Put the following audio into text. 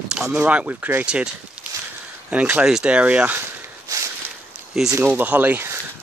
On the right we've created an enclosed area using all the holly.